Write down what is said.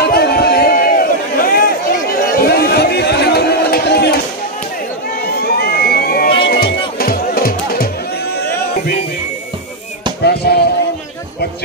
पैसा।